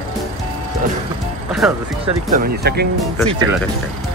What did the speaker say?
わざわざ関車で来たのに車検ついてるらしい。確かに。